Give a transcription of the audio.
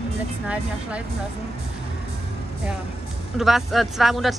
Im letzten halben Jahr schleifen lassen. Ja. Und du warst 2 Monate